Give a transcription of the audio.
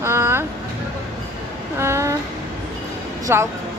Жалко.